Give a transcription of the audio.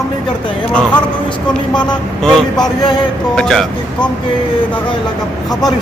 नहीं करते हैं। इमरान खान को इसको नहीं माना, पहली बार ये है तो। अच्छा। कौम के खबर।